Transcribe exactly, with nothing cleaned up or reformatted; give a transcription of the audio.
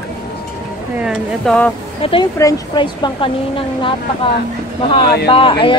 Ayan, ito. Ito yung french fries pang kaninang napaka mahaba. Ayan.